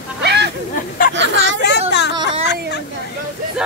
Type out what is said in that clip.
Maceta.